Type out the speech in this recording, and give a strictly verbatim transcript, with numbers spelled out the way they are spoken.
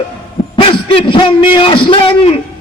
Prescription নিয়ে আসলেন।